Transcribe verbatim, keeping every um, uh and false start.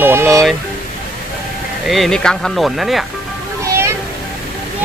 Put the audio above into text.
นนเลย นี่นี่กลางถนนนะเนี่ย